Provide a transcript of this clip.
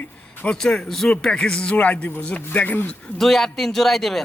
হচ্ছে প্যাকেজ জোড়াই দিব। দেখেন 2 আর 3 জোড়াই দেবেন।